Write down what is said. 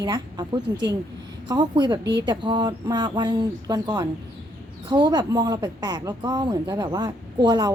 นะอ่ะพูดจริง ๆเขาก็คุยแบบดี แต่พอมาวันวันก่อน เขาแบบมองเราแปลกๆ แล้วก็เหมือนกับแบบว่ากลัวเรา